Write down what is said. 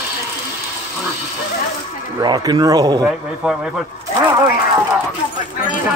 Rock and roll. Wait, wait for it, wait for it.